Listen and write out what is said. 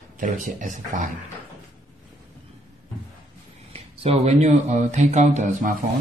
Galaxy S5. So when you take out the smartphone,